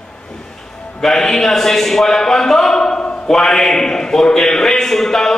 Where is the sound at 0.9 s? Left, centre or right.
Centre.